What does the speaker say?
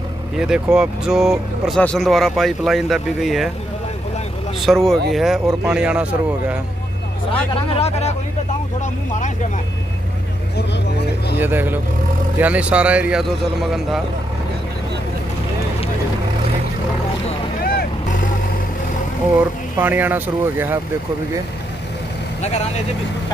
ये देखो अब जो प्रशासन द्वारा पाइपलाइन दबी गई है शुरू हो गई है और पानी आना शुरू हो गया है। ये देख लो, यानी सारा एरिया जो जलमग्न था। और पानी आना शुरू हो गया है। अब देखो भी।